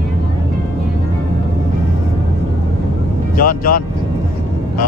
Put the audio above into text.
John, John.